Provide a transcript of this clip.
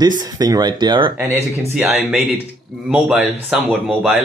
This thing right there, and as you can see, I made it mobile, somewhat mobile.